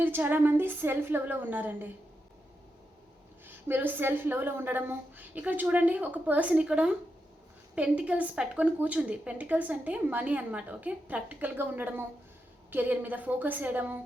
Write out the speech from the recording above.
మీరు చాలామంది సెల్ఫ్ లవ్లో ఉన్నారండి. మీరు సెల్ఫ్ లవ్లో ఉండడము. ఇక్కడ చూడండి, ఒక పర్సన్ ఇక్కడ పెంటికల్స్ పట్టుకొని కూర్చుంది. పెంటికల్స్ అంటే మనీ అనమాట. ఓకే, ప్రాక్టికల్గా ఉండడము, కెరియర్ మీద ఫోకస్ చేయడము.